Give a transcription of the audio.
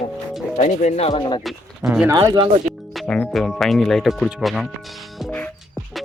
தனி பையனா அதான் கணக்கு. நீங்க நாளைக்கு வாங்க. இப்போ பயணி லைட்டாக குடிச்சு பார்க்கலாம்.